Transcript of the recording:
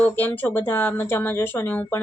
કેમ છો બધા? મજામાં જશો ને? હું પણ.